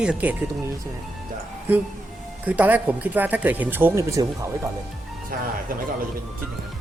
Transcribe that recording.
ที่สังเกตคือตรงนี้ใช่ไหม จ้ะ คือตอนแรกผมคิดว่าถ้าเกิดเห็นโช้คเนี่ยเป็นเสือภูเขาไว้ก่อนเลย ใช่สมัยก่อนเราจะเป็นคิดอย่างนั้น